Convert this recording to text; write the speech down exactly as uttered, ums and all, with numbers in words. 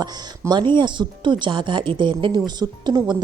ಮನೆಯ ಸುತ್ತು ಜಾಗ ಇದೆ ಅಂದರೆ ನೀವು ಸುತ್ತಲೂ ಒಂದು.